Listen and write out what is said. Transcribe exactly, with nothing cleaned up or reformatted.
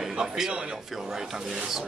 Like I said, I don't feel right on the ice.